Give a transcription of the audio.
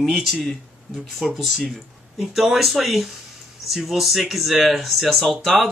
Limite do que for possível. Então é isso aí. Se você quiser ser assaltado,